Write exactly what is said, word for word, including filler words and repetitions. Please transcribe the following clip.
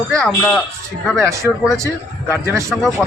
ওকে আমরা ঠিকভাবে অ্যাসিওর করেছি, গার্জেনের সঙ্গেও কথা।